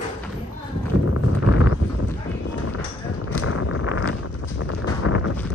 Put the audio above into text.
(no speech)